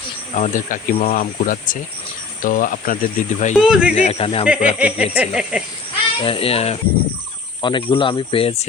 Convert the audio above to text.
আমাদের কাকিমাও আম কুড়াচ্ছে। তো আপনাদের দিদিভাই এখানে আম কুড়াতে গিয়েছিল। অনেকগুলো আমি পেয়েছি।